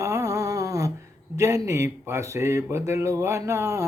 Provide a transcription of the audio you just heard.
જેની પાસે બદલવાના.